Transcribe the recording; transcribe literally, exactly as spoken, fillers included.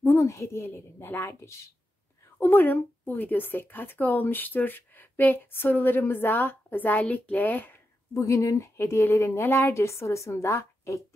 Bunun hediyeleri nelerdir? Umarım bu video size katkı olmuştur ve sorularımıza özellikle bugünün hediyeleri nelerdir sorusunda ekledim.